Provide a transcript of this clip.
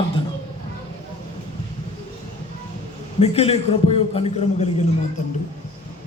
ప్రార్థన. మిక్కిలి కృపయు కనికరము కలిగిన మా తండ్రి.